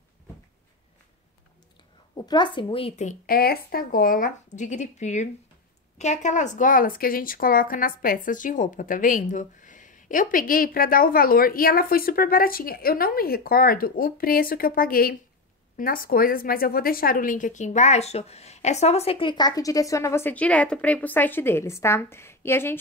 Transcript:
O próximo item é esta gola de guipir, que é aquelas golas que a gente coloca nas peças de roupa, tá vendo? Eu peguei pra dar o valor e ela foi super baratinha. Eu não me recordo o preço que eu paguei nas coisas, mas eu vou deixar o link aqui embaixo. É só você clicar que direciona você direto pra ir pro site deles, tá? E a gente